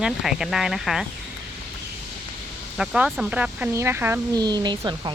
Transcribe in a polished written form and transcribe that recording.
งื่อนไขกันได้นะคะ แล้วก็สำหรับคันนี้นะคะมีในส่วนของ